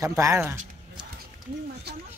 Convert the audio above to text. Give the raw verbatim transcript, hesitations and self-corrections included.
Khám phá.